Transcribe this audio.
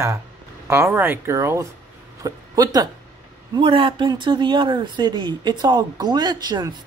Alright, girls. What happened to the other city? It's all glitch and